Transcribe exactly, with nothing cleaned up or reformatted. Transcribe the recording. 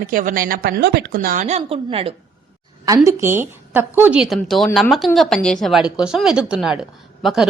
ఎవరినైనా పనిలో పెట్టుకుందామని అనుకుంటున్నాడు. అందుకే తక్కువ జీతంతో నమ్మకంగా పనిచేసేవాడి కోసం వెతుకుతున్నాడు. ఒక.